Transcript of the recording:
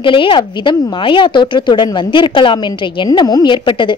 அவ்விதம் மாயா தோற்றத்துடன் வந்திருக்கலாம் என்ற எண்ணமும் ஏற்பட்டது.